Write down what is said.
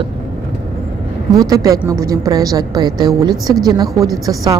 Вот опять мы будем проезжать по этой улице, где находится сам.